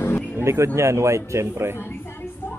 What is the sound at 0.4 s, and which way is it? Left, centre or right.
Speech, right.